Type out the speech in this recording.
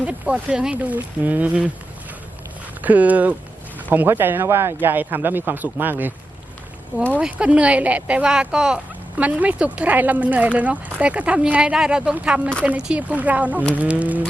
เม็ดปอเทืองให้ดู อืม คือผมเข้าใจนะว่ายายทำแล้วมีความสุขมากเลย โอ้ยก็เหนื่อยแหละ แต่ว่าก็มันไม่สุขเท่าไหร่ละมันเหนื่อยเลยเนาะแต่ก็ทำยังไงได้เราต้องทำมันเป็นอาชีพของเราเนาะ อืม